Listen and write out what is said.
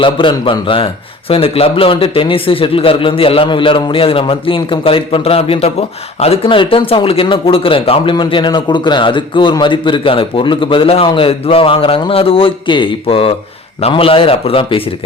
Club run பண்ணுறேன். So இந்த கிளப்பில் வந்துட்டு டென்னிஸ், ஷட்டில் கார்க்லேருந்து எல்லாமே விளையாட முடியும். அதுக்கு நான் monthly income collect பண்ணுறேன் அப்படின்றப்போ அதுக்கு நான் ரிட்டர்ன்ஸ் அவங்களுக்கு என்ன கொடுக்குறேன், காம்ப்ளிமெண்ட்ரி என்னென்ன கொடுக்குறேன், அதுக்கு ஒரு மதிப்பு இருக்குது. அந்த பொருளுக்கு பதிலாக அவங்க இதுவாக வாங்குறாங்கன்னா அது ஓகே. இப்போ நம்ம லாயர் அப்படி தான் பேசியிருக்காரு.